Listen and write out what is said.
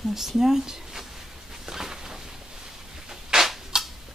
Снять.